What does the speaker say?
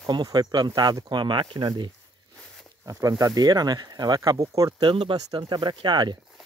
Como foi plantado com a máquina de a plantadeira, né? Ela acabou cortando bastante a braquiária.